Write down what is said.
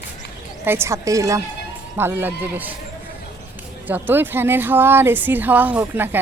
তাই ছাতে এলাম, ভালো লাগছে বেশ। যতই ফ্যানের হাওয়া আর এসির হাওয়া হোক না কেন।